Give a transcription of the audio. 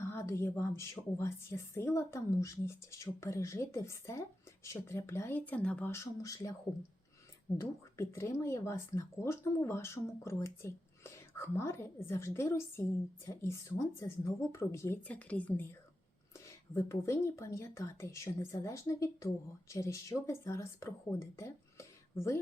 Нагадує вам, що у вас є сила та мужність, щоб пережити все, що трапляється на вашому шляху. Дух підтримає вас на кожному вашому кроці. Хмари завжди розсіюються, і сонце знову проб'ється крізь них. Ви повинні пам'ятати, що незалежно від того, через що ви зараз проходите, ви